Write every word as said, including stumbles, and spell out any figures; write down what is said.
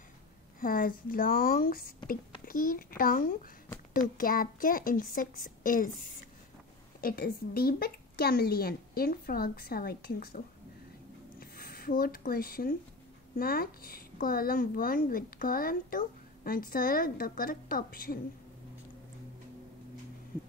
Has long sticky tongue to capture insects is. It is the bit chameleon. In frogs have, I think so. Fourth question. Match column one with column two and select the correct option.